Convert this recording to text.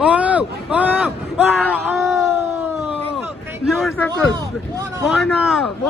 Oh, oh, oh, oh! You were so close. One off.